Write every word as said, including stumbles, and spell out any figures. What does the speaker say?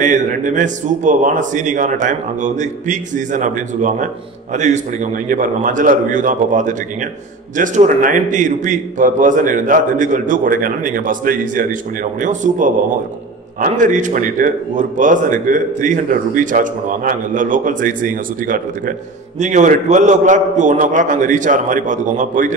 இது ரெண்டுமே சூப்பர்வான சீனிக்கான டைம். அங்கே வந்து பீக் சீசன் அப்படின்னு சொல்லுவாங்க, அதை யூஸ் பண்ணிக்கோங்க. இங்கே பாருங்க, மஞ்சளாறு வியூ தான் இப்போ பார்த்துட்டு இருக்கீங்க. ஜஸ்ட் ஒரு ninety rupee per person இருந்தால் திண்டுக்கல் டு கொடைக்கானல் நீங்கள் பஸ்ஸில் ஈஸியாக ரீச் பண்ணிட முடியும். சூப்பர்வாகவும் இருக்கும். அங்கே ரீச் பண்ணிட்டு ஒரு பர்சனுக்கு three hundred rupee charge பண்ணுவாங்க அங்கே உள்ள லோக்கல் சைட்ஸ் இங்கே சுற்றி காட்டுறதுக்கு. நீங்கள் ஒரு twelve o'clock to one o'clock அங்கே ரீச் ஆகிற மாதிரி பார்த்துக்கோங்க. போயிட்டு.